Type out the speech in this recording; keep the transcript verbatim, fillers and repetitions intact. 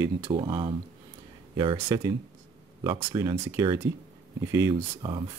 Into um, your settings, lock screen and security. And if you use um,